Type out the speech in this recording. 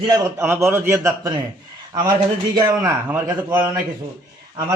আমার বড় জিয়ার ডাক্তার নেই, আমার কাছে জিগায়ও না, আমার কাছে কয়ও না কিছু। আমার।